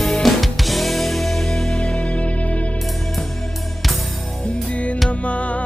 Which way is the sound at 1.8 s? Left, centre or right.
Left.